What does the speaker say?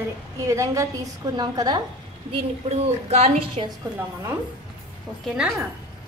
ఈ విధంగా తీసుకున్నాం కదా, దీన్ని ఇప్పుడు గార్నిష్ చేసుకుందాం మనం, ఓకేనా?